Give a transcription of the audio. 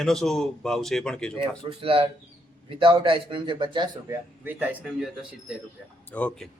એનો શું ભાવ છે એ પણ કહેજો ખાસ. Fruit salad without ice cream છે 50 રૂપિયા, with ice cream જોઈએ તો 70 રૂપિયા. ઓકે.